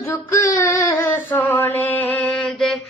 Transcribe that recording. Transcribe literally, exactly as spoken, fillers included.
झुक सोने दे।